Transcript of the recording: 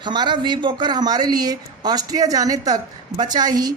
हमारा wave walker हमारे लिए ऑस्ट्रिया जाने तक बचा ही।